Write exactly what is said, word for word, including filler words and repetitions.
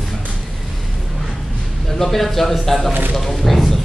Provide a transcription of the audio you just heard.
L'operazione è stata molto complessa.